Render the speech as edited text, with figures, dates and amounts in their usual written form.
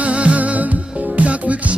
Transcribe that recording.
Kakvek.